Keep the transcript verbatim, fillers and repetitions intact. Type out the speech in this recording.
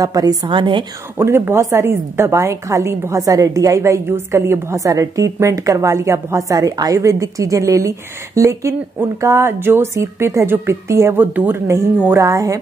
परेशान है। उन्होंने बहुत सारी दवाएं खा ली, बहुत सारे D I Y use कर लिए, बहुत सारे ट्रीटमेंट करवा लिया, बहुत सारे आयुर्वेदिक चीजें ले ली, लेकिन उनका जो शीत पित्त है, जो पित्ती है, वो दूर नहीं हो रहा है।